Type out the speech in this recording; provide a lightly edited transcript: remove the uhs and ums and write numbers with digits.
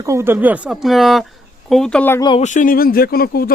কবুতর ভিউয়ার্স, আপনারা কবুতর লাগলে অবশ্যই নেবেন, যে কোনো কবুতর।